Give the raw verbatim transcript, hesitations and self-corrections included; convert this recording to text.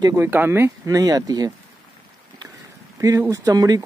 के कोई काम में नहीं आती है। फिर उस चमड़ी।